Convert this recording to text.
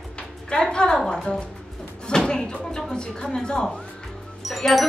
짤파라고 하죠. 구석탱이 조금 조금씩 하면서 야금.